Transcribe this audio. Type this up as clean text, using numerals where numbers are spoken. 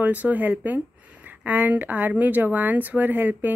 Also helping, and army jawans were helping.